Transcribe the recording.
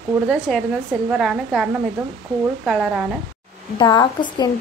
കൂടുതൽ ചേരുന്നത് സിൽവറാണ്, കാരണം ഇതും കൂൾ കളറാണ്. Dark skin.